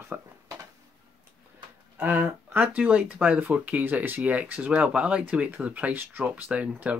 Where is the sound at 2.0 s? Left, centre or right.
Right.